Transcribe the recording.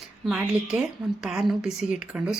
ಮಾಡಲಿಕ್ಕೆ ಒಂದು ಪ್ಯಾನು ಬಿಸಿಗೆ ಇಟ್ಕೊಂಡು.